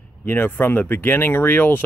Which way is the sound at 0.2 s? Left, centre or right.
Left.